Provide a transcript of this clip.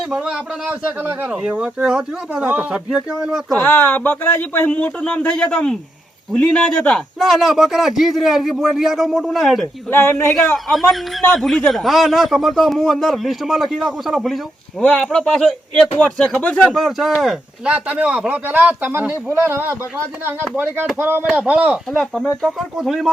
મળવા આપણે ના આવશે કલાકારો. એ વાત એ સાચી હો પાછા, તો સભ્ય કહેવાય વાત કરો. હા, બકરાજી પછી મોટું નામ થઈ જાય તો આમ ભૂલી ના જતા. ના ના, બકરા જીત રે, હજી બોલી આગળ મોટું ના હેડે. એટલે એમ નહીં કે અમન ના ભૂલી જતા. ના ના, તમારે તો હું અંદર લિસ્ટમાં લખી રાખું છું ને, ભૂલી જાઉં. હવે આપણો પાછો એક વોટ છે, ખબર છે ને? ખબર છે. એટલે તમે વાભળો પેલા, તમને નહીં ભૂલે ને. હવે બકરાજીને અંગાત બોડીગાર્ડ ફરવા મળ્યા, ભળો. એટલે તમે તો કોણ કોથળીમાં.